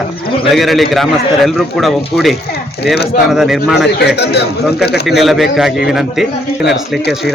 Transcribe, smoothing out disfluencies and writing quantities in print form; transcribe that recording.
ಗೊಳಗೇರಹಳ್ಳಿ ಗ್ರಾಮಸ್ಥರೆಲ್ಲರೂ ಕೂಡ ಒಗ್ಗೂಡಿ ದೇವಸ್ಥಾನದ ನಿರ್ಮಾಣಕ್ಕೆ ಟೊಂಕ ಕಟ್ಟಿ ನಿಲ್ಲಬೇಕಾಗಿ ವಿನಂತಿ. ನಡೆಸಲಿಕ್ಕೆ ಶ್ರೀ.